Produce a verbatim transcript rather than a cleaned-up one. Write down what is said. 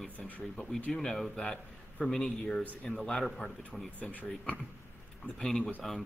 Century, but we do know that for many years in the latter part of the twentieth century, the painting was owned.